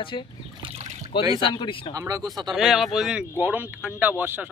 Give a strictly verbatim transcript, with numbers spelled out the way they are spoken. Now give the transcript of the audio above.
আছে কদিন স্নান করিস না? আমরা কো সাঁতার। এই আমার প্রতিদিন গরম ঠান্ডা বর্ষা।